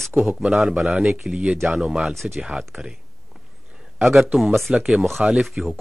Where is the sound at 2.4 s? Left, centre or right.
Centre.